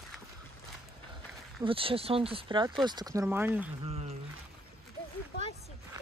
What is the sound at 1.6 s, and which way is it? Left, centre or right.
Speech, centre.